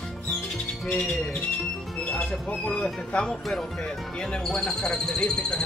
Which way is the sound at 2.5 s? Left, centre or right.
Centre.